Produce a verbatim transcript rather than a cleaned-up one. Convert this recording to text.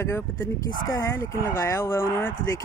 लगे हुए, पता नहीं किसका है, लेकिन लगाया हुआ है उन्होंने। तो देखिए।